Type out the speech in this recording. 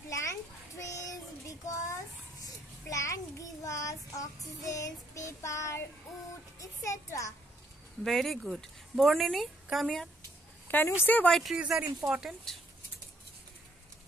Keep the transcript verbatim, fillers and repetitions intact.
Plant trees because plant give us oxygen, paper, wood, et cetera. Very good. Bornini, come here. Can you say why trees are important?